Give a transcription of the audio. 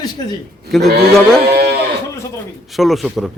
KG. কিন্তু দুধ হবে 16-17 কেজি। 16-17।